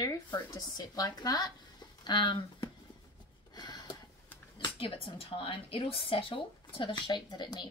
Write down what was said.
For it to sit like that. Just give it some time. It'll settle to the shape that it needs.